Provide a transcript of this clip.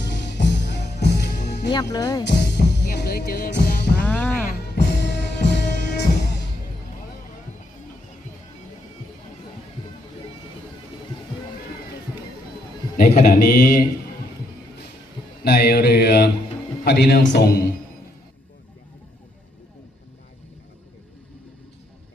เงียบเลย เงียบเลยเจอเรือ อ่า ในขณะนี้ ในเรือพระที่นั่งทรง